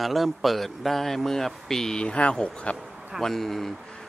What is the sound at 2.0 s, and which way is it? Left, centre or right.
A man's voice, left.